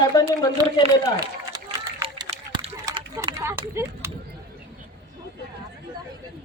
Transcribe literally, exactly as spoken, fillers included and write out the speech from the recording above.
साहेबांनी मंजूर केलेला आहे.